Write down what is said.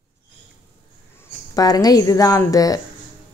பாருங்கள், இதுதான் அந்த.